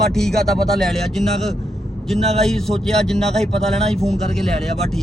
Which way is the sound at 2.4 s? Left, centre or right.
Centre.